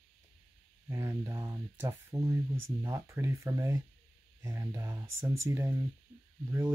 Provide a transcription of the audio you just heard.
And definitely was not pretty for me. And since eating really